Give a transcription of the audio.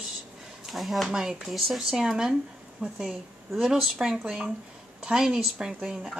I have my piece of salmon with a little sprinkling, tiny sprinkling.